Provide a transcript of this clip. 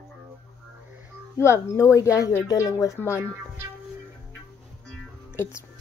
You have no idea who you're dealing with, man. It's